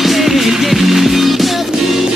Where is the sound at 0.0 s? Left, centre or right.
Centre.